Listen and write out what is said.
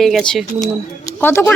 গেছে গুনগুন। কত করে?